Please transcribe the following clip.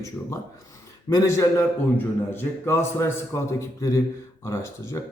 Geçiyorlar. Menajerler oyuncu önerecek. Galatasaray scout ekipleri araştıracak.